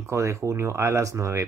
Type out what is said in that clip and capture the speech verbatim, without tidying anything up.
De junio a las nueve.